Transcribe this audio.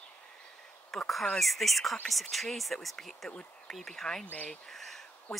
Because this coppice of trees that would be behind me was